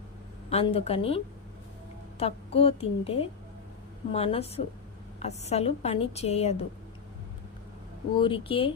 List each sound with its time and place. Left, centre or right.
0.5 s a woman's voice: centre
8.2 s speech: centre